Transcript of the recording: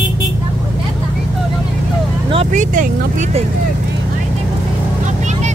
No piten, no piten.